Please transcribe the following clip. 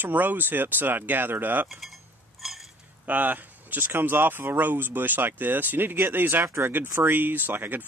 Some Rosehips that I'd gathered up. Just comes off of a rose bush like this. You need to get these after a good freeze, like a good